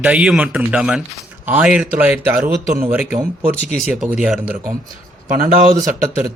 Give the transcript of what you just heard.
டையூ மற்றும் டமன் 1961 வரைக்கும் போர்ச்சுகீசிய பகுதியாக இருந்திருக்கும். 12வது சட்ட.